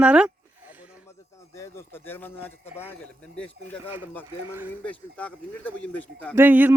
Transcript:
Abone olmadıysanız değerli dostlar, Derman'ın azıcık da bana gelin. Ben 5000'de kaldım bak, Derman'ın 25.000 takipçi. Nerede bu 25.000 takipçi? Ben 20.